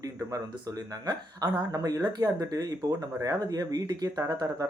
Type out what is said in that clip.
அப்படின்ற மாதிரி வந்து சொல்லியிருந்தாங்க. ஆனா நம்ம இலக்கியா இருந்துட்டு இப்போ நம்ம ரேவதியை வீட்டுக்கே தர தர தர.